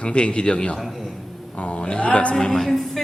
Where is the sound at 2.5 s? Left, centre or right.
Centre.